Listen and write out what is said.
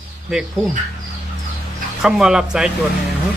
เลขภูมิ คำว่าลับสายโจรนี่